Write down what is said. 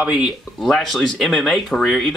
Bobby Lashley's MMA career, even